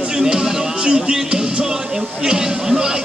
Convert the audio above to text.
Why don't you get taught?